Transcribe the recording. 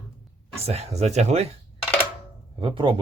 Все, затягли. Випробуємо.